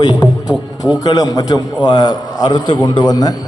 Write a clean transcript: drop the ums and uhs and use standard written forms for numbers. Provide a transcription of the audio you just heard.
പൂക്കളും മറ്റും അറുത്ത് കൊണ്ടുവന്ന്.